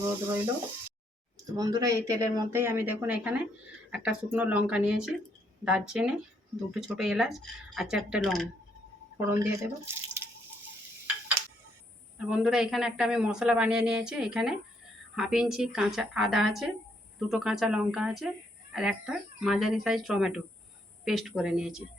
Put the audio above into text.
রোদ রইল। বন্ধুরা, এই তেলের মধ্যেই আমি দেখুন এখানে একটা শুকনো লঙ্কা নিয়েছি, দারচিনি, দুটো ছোটো এলাচ আর চারটে লং ফোড়ন দিয়ে দেবো। আর বন্ধুরা, এখানে একটা আমি মশলা বানিয়ে নিয়েছি। এখানে হাফ ইঞ্চি কাঁচা আদা আছে, দুটো কাঁচা লঙ্কা আছে আর একটা মাঝারি size tomato paste করে নিয়েছি।